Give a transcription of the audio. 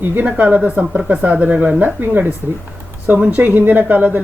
ಈಗಿನ ಕಾಲದ ಸಂಪರ್ಕ ಸಾಧನಗಳನ್ನು ವಿಂಗಡಿಸ್ರಿ. ಸೊ ಮುಂಚೆ ಹಿಂದಿನ ಕಾಲದಲ್ಲಿ.